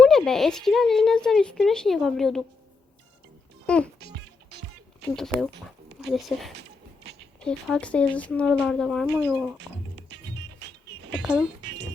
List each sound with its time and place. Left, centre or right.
0.0 s speech: centre
3.7 s a child's voice: centre
5.0 s speech: centre
6.6 s a sound: right
7.4 s speech: centre
9.6 s music: right
11.2 s speech: centre